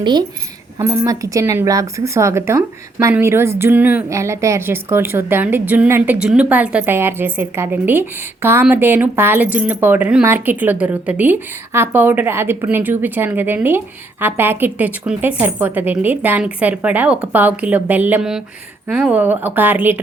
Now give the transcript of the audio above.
అమ్మమ్మ kitchen and బ్లాగ్స్కి స్వాగతం. మనం ఈరోజు జున్ను ఎలా తయారు చేసుకోవాలో చూద్దామండి. జున్ను అంటే జున్ను పాలతో తయారు చేసేది కాదండి, కామధేను పాల జున్ను పౌడర్ అని మార్కెట్లో దొరుకుతుంది. ఆ పౌడర్ అది ఇప్పుడు నేను చూపించాను కదండి, ఆ ప్యాకెట్ తెచ్చుకుంటే సరిపోతుందండి. దానికి సరిపడా ఒక పావు కిలో బెల్లము, ఒక 6 లీటర్.